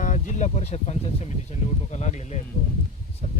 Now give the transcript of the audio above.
जिल्हा परिषद पंचायत समितीच्या निवडणुका लागलेल्या आहेत सध्या.